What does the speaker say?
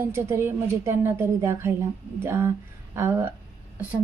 त्यांच्या तरी म्हणजे त्यांना तरी दाखायला.